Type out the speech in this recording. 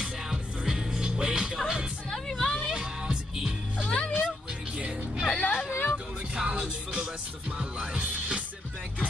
I love you, Mommy. I love you. I love you. Go to college for the rest of my life. Sit back and